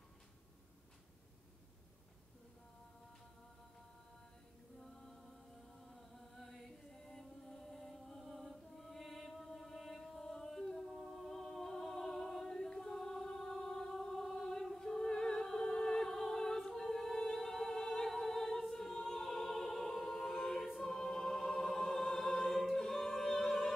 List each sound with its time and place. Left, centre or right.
4.9 s music: centre
9.8 s chant: centre
10.6 s music: centre
16.6 s humming: centre
18.9 s music: centre
20.8 s choir: centre